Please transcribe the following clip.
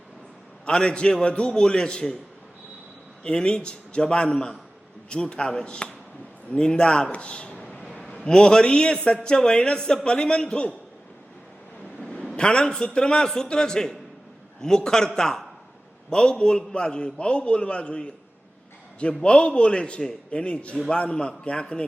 અને જે વધુ બોલે છે એની જ જબાનમાં જૂઠ આવે છે, નિંદા આવે છે. મોહરીએ સચ્ચ વૈણસ્ય પલિમંથુ. ઠાણાંગ સૂત્રમાં સૂત્ર છે, મુખરતા. બહુ બોલવા જોઈએ, બહુ બોલવા જોઈએ. જે બહુ બોલે છે એની જીવાનમાં ક્યાંક ને